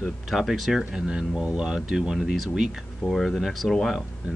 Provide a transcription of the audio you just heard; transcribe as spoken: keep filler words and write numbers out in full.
the topics here, and then we'll uh, do one of these a week for the next little while. And